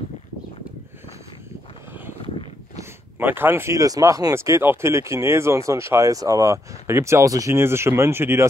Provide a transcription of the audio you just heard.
Man kann vieles machen, es geht auch Telekinese und so ein Scheiß, aber da gibt es ja auch so chinesische Mönche, die das